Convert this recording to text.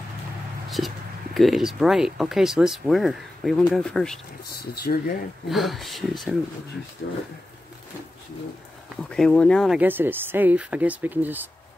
It's just good. It's bright. Okay, so let's where? Where you want to go first? It's your game. Oh, shoot, so you start. Okay, well, now that I guess it is safe, I guess we can just.